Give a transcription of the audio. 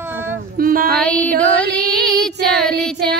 माई डोली चढ़।